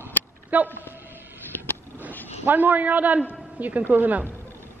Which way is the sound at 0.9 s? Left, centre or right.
Right.